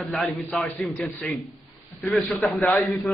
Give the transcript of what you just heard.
العلي 129 290. التلميذ الشرطي أحمد العلي.